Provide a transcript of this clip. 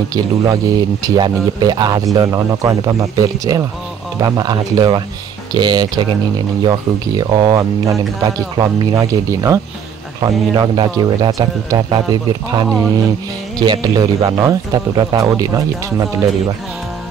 เกลูลอเกนทียนี่เปอาร์เลเนาะก็นี่ปมาเปเจลตบามาอาร์เลวะเกแค่กันนี่เนี่ยยอคือเกออนั่นเนี่ยบากีคลอมีเนาะเกดีเนาะคลอมีเนาะกันดาเกเวดาตาตุตาตาเตเดพานีเกตเลริบาเนาะตาตุตาตาโอดีเนาะยิทมาตเลริบา